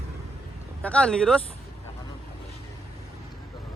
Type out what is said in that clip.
একা আহিল নেকি দোষ?